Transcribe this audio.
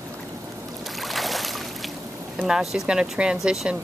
And now she's going to transition